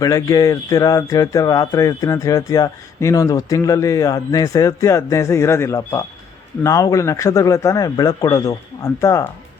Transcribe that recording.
ಬೆಳಗ್ಗೆ ಇರ್ತೀರಾ ಅಂತ ಹೇಳ್ತೀರ, ರಾತ್ರಿ ಇರ್ತೀನಿ ಅಂತ ಹೇಳ್ತೀಯ. ನೀನು ಒಂದು ತಿಂಗಳಲ್ಲಿ 15 ದಿವಸ ಇರ್ತೀಯ, 15 ದಿವಸ ಇರೋದಿಲ್ಲಪ್ಪ. ನಾವುಗಳು ನಕ್ಷತ್ರಗಳೇ ತಾನೇ ಬೆಳಕು ಕೊಡೋದು ಅಂತ.